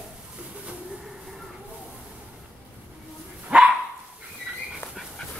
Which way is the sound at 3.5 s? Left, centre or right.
Centre.